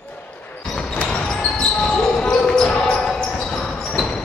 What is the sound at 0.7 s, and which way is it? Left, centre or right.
Basketball bounce, centre.